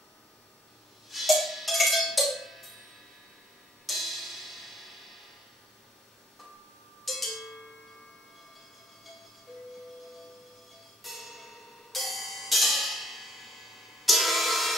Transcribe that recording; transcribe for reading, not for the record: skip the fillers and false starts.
(no speech)